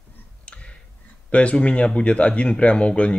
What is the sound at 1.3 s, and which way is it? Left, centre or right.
Speech, left.